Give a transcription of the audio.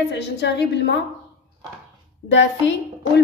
عجنتها غير بالماء دافي.